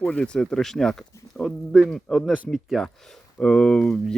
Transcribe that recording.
Полі це трешняк. Одне сміття.